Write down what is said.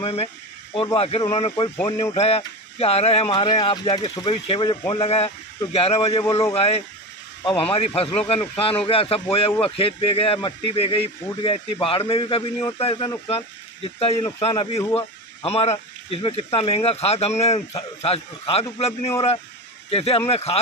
में, और वो आखिर उन्होंने कोई फ़ोन नहीं उठाया कि आ रहे हैं हम आ रहे हैं। आप जाके सुबह ही 6 बजे फ़ोन लगाया तो 11 बजे वो लोग आए। अब हमारी फसलों का नुकसान हो गया, सब बोया हुआ खेत बह गया, मट्टी बह गई, फूट गया। इतनी बाढ़ में भी कभी नहीं होता ऐसा नुकसान जितना ये नुकसान अभी हुआ हमारा। इसमें कितना महंगा खाद, हमने खाद उपलब्ध नहीं हो रहा, कैसे हमने खाद।